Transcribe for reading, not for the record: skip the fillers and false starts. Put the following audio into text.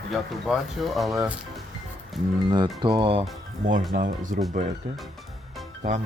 Я то бачив, але то можна зробити. Там.